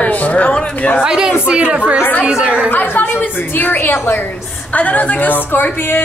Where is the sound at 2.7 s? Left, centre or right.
Left.